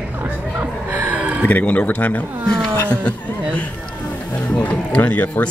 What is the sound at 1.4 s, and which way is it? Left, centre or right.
Speech, left.